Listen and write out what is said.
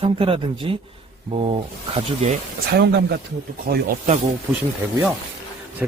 상태라든지 뭐 가죽의 사용감 같은 것도 거의 없다고 보시면 되고요.